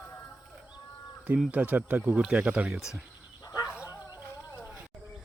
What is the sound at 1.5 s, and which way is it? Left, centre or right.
Speech, centre.